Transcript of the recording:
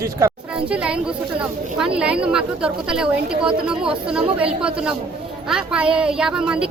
నుంచి లైన్ కూర్చుంటున్నాము, కానీ లైన్ మాకు దొరుకుతలేవు. ఇంటికి పోతున్నాము, వస్తున్నాము, వెళ్ళిపోతున్నాము. 50 మంది.